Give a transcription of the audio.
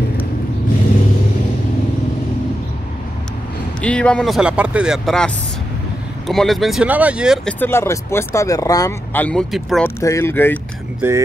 Y vámonos a la parte de atrás. Como les mencionaba ayer, esta es la respuesta de Ram al Multipro Tailgate de